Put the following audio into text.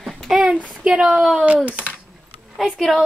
And Skittles! Hi, Skittles!